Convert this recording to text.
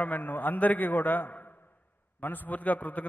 అందరికీ కూడా మనస్ఫూర్తిగా కృతజ్ఞత.